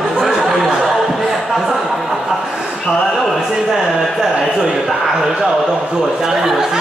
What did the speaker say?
可以吗？OK 啊。好了，那我们现在呢，再来做一个大合照的动作，加入了。